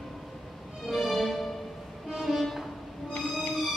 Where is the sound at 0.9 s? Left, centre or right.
Centre.